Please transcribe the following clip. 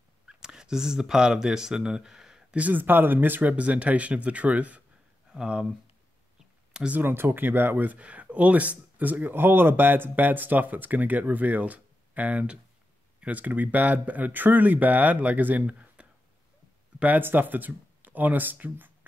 This is the part of this, and this is part of the misrepresentation of the truth. This is what I'm talking about with all this. There's a whole lot of bad, bad stuff that's going to get revealed, and it's going to be bad, truly bad, like as in bad stuff that's honest,